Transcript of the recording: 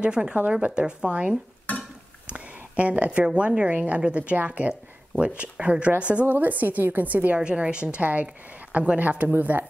Different color, but they're fine. And if you're wondering, under the jacket, which her dress is a little bit see-through, you can see the Our Generation tag. I'm going to have to move that.